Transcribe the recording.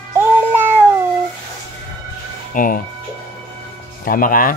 Hello. Tama ka?